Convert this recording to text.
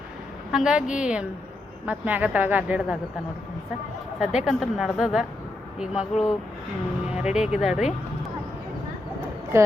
ಹಾಗಾಗಿ ಮತ್ತು ಮ್ಯಾಗ ತಳಗ ಅಡ್ಡಾಡೋದಾಗುತ್ತೆ ನೋಡಿರಿ ಫ್ರೆಂಡ್ಸ. ಸದ್ಯಕ್ಕಂತೂ ನಡ್ದದ. ಈಗ ಮಗಳು ರೆಡಿ ಆಗಿದ್ದಾಳೆ ರೀ.